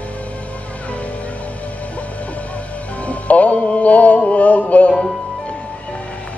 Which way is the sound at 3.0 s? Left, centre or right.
Left.